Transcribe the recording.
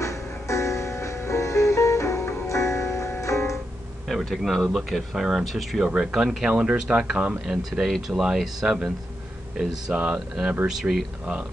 Hey, we're taking another look at firearms history over at guncalendars.com, and today, July 7th, is an anniversary